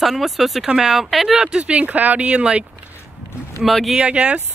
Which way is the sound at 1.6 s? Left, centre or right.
Right.